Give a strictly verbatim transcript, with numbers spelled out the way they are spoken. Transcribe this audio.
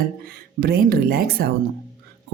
Brain relax ആവുന്നു.